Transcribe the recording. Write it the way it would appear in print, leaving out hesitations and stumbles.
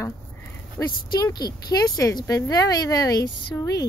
With stinky kisses, but very, very sweet.